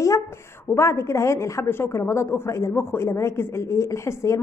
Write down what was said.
وبعد كده هينقل الحبل الشوكي نبضات أخرى إلى المخ وإلى مراكز الايه الحسية.